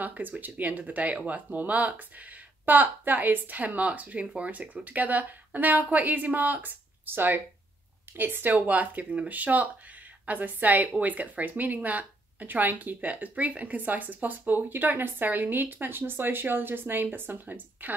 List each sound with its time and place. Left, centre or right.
0.0 s speech: right